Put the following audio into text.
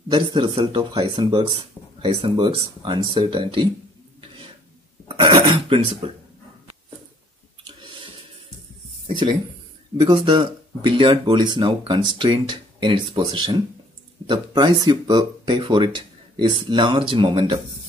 That is the result of Heisenberg's uncertainty principle. Actually, because the billiard ball is now constrained in its position, the price you pay for it is large momentum.